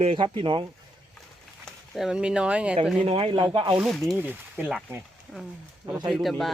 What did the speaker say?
เลยครับพี่น้อง แต่มันมีน้อยไง แต่มันมีน้อยเราก็เอารุ่นนี้ดิเป็นหลักไง เราก็ใช้รุ่นนี้